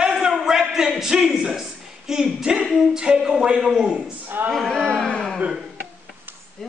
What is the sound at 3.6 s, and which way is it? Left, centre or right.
Speech, centre.